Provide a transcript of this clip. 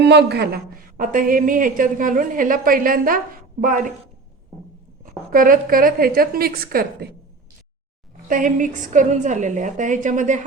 मग घाला. आता हे मी ह्याच्यात घालून ह्याला पहिल्यांदा बारीक करत करत ह्याच्यात मिक्स करते. आता हे मिक्स करून झालेलं आहे. आता ह्याच्यामध्ये.